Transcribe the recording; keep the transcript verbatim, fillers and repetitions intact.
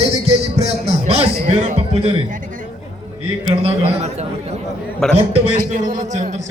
ಐದು ಕೆಜಿ ಪ್ರಯತ್ನ. ಬಾಸ್ ಬೀರಪ್ಪ ಪೂಜಾರಿ. ಈ ಕಣದಾಗ ದೊಡ್ಡ ವಯಸ್ಸಿನವರು ಅಂದ್ರೆ ಚಂದ್ರ.